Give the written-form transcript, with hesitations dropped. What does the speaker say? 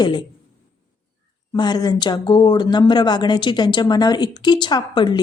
गेले. महाराजांच्या गोड नम्र वागण्याची त्यांच्या मनावर इतकी छाप पडली.